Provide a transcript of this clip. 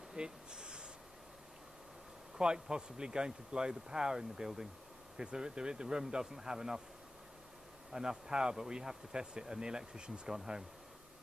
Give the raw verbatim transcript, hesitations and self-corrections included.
It's quite possibly going to blow the power in the building because the, the, the room doesn't have enough enough power, but we have to test it and the electrician's gone home.